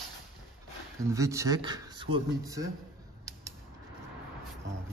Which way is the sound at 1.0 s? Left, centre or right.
Centre.